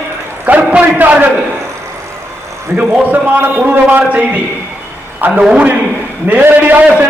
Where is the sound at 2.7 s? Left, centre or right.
Right.